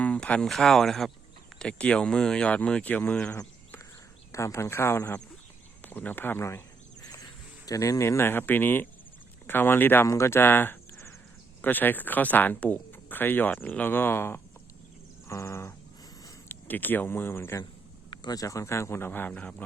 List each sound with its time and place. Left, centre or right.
0.0 s speech: centre
7.6 s speech: centre